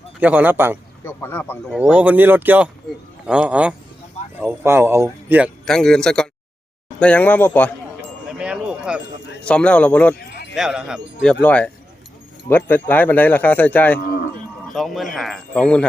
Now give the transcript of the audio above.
เกี่ยวข้าวนาปัง เกี่ยวข้าวนาปังดง โอ้ เพิ่นมีรถเกี่ยว เอา เฝ้าเอาเวียกทางอื่นซะก่อน ได้หยังมาบ่ปอ ได้แม่ลูกครับ ซ่อมแล้วเหรอบ่รถ แล้วแล้วครับ เรียบร้อย เบิดไปหลายปานใดราคาใช้จ่าย 25,000 25,000